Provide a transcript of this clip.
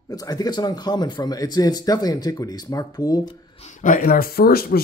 I think it's an uncommon from it. It's definitely Antiquities. Mark Poole. All right, and our first